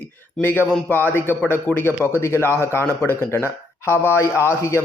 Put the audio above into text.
மிகவும் பாதிக்கப்படக்கூடிய பகுதிகளாக காணப்படுகின்றன. ஹவாய் ஆகிய.